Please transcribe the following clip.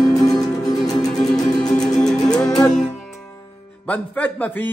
Bonne fête, ma fille.